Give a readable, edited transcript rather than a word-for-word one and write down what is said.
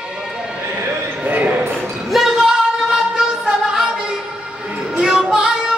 للغالي ودوا سلامي يما.